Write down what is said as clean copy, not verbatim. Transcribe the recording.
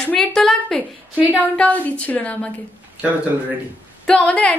Minute তো লাগবে, সেই টাইমটাও দিচ্ছিল না আমাকে। চলো চলো রেডি। তো আমাদের।